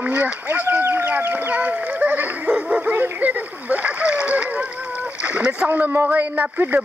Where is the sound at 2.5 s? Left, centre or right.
Centre.